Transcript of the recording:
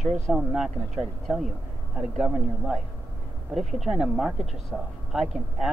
Sure as hell not going to try to tell you how to govern your life. But if you're trying to market yourself, I can